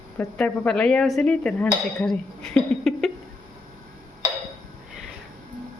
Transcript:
પછી તાર પપ્પા લઈ આવશે નહીં તને હાંજે ઘરે.